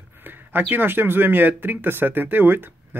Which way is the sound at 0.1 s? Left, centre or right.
Right.